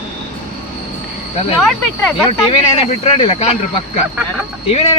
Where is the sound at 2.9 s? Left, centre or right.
Left.